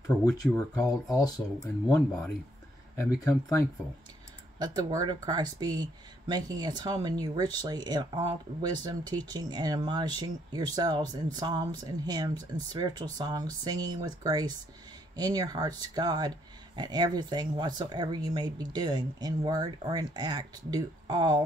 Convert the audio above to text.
For which you were called also in one body, and become thankful. Let the word of Christ be making its home in you richly in all wisdom, teaching and admonishing yourselves in psalms and hymns and spiritual songs, singing with grace in your hearts to God, and everything whatsoever you may be doing, in word or in act, do all.